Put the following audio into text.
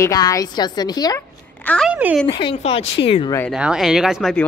Hey guys, Justin here. I'm in Heng Fa Chuen right now, and you guys might be